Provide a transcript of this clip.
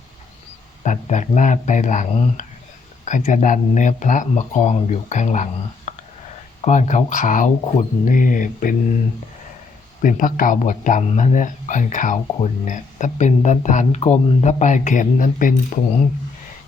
ตัดจากหน้าไปหลัง ก็จะดันเนื้อพระมากองอยู่ข้างหลัง ก้อนขาวๆขุ่นนี่เป็นพระเก่าบทต่ำนะเนี่ยก้อนขาวขุ่นเนี่ยถ้าเป็นฐานกลมถ้าปลายเข็มนั้นเป็นผง